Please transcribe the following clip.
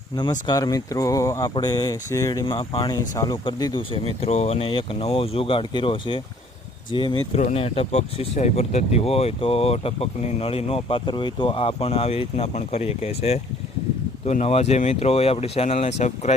નમસ્કાર મિત્રો, આપણે શેરડીમાં પાણી ચાલુ કરી દીધું છે મિત્રો, અને એક નવો જુગાડ કર્યો છે. જે મિત્રોને ટપક સિંચાઈ પદ્ધતિ હોય તો ટપકની નળી ન પાતર હોય તો આ પણ આવી રીતના પણ કરી શકે છે. તો નવા જે મિત્રો હોય આપણી ચેનલને સબસ્ક્રાઈબ.